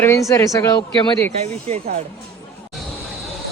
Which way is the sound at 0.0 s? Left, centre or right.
Centre.